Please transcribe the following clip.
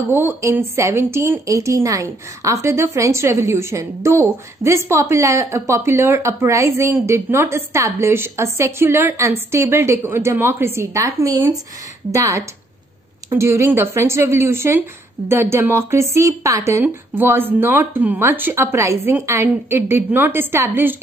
Ago in 1789 after the French Revolution. Though this popular uprising did not establish a secular and stable democracy. That means that during the French Revolution, the democracy pattern was not much uprising and it did not establish.